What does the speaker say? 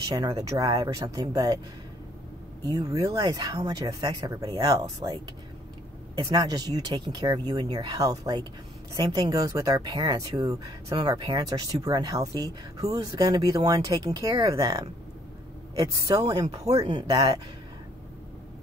Or the drive or something, but you realize how much it affects everybody else. Like, it's not just you taking care of you and your health. Like, same thing goes with our parents, who some of our parents are super unhealthy. Who's going to be the one taking care of them? It's so important that